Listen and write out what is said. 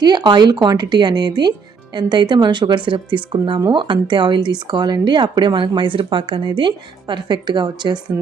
Oil quantity అనేది ఎంతైతే మనం షుగర్ సిరప్ తీసుకున్నామో అంతే ఆయిల్ తీసుకోవాలండి. అప్పుడే మనకు మైసూర్ పాక్ అనేది పర్ఫెక్ట్గా వచ్చేస్తుంది.